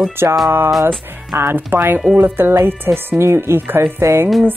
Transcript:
Jars and buying all of the latest new eco things.